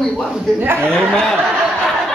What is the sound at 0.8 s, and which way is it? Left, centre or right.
Speech, centre.